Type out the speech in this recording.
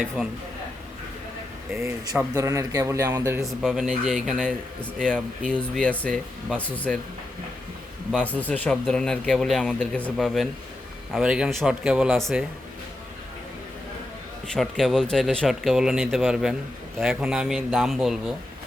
IPhone, এই সব ধরনের কেবলই আমাদের কাছে পাবেন। এই যে এখানে ইউএসবি আছে, বাসুসের সব ধরনের কেবলই আমাদের কাছে পাবেন। আবার এখানে শর্ট কেবল আছে, শর্ট কেবল চাইলে শর্ট কেবলও নিতে পারবেন। তো এখন আমি দাম বলবো।